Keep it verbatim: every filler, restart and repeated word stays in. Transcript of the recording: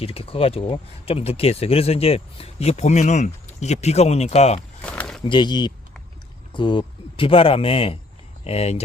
이렇게 커가지고 좀 늦게 했어요. 그래서 이제 이게 보면은 이게 비가 오니까 이제 이 그 비바람에 에 이제.